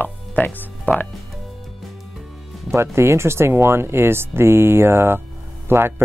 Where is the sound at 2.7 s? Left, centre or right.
Right.